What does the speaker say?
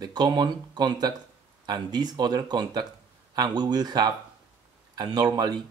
The common contact and this other contact, and we will have a normally